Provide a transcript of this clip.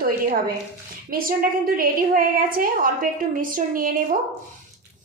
তৈরি হবে। মিশ্রণটা কিন্তু রেডি হয়ে গেছে। অল্প একটু মিশ্রণ নিয়ে নেব।